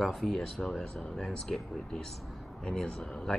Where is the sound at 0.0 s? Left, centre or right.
Centre.